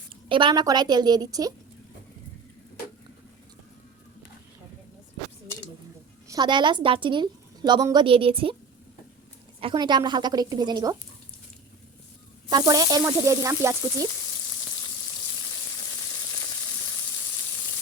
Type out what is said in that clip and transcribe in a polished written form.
এবার আমরা কড়াই তেল দিয়ে দিচ্ছি। সাদা এলাচ, দারচিনি, লবঙ্গ দিয়ে দিয়েছি। এখন এটা আমরা হালকা করে একটু ভেজে নিব। তারপরে এর মধ্যে দিয়ে দিলাম পেঁয়াজ কুচি।